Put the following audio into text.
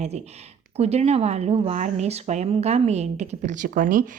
కుదిరిన వాళ్ళు వారిని స్వయంగా మీ ఇంటికి పిలుచుకొని.